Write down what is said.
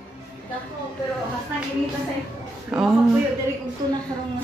Dako, pero hasta ginita sa Oh. Makapuyo diri og tuna karon.